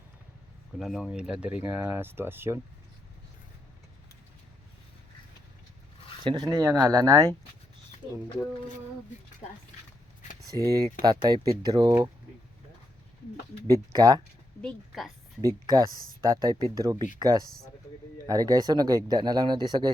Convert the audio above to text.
Kung ano ang ila diri nga sitwasyon. Sino sa niya ngalan ay? Pedro Bigkas. Si Tatay Pedro Bigka? Bigkas. Bigkas. Tatay Pedro Bigkas. Ari guys, so nagahigda na lang na di sa guys.